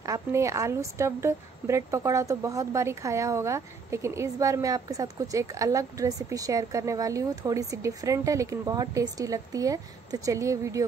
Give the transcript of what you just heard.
आपने आलू stuffed bread pakora तो बहुत बारी खाया होगा, लेकिन इस बार मैं आपके साथ कुछ एक अलग रेसिपी शेयर करने वाली हूँ। थोड़ी सी डिफरेंट है लेकिन बहुत टेस्टी लगती है। तो चलिए वीडियो।